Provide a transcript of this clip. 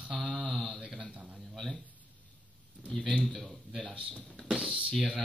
De gran tamaño, ¿vale? Y dentro de las sierras.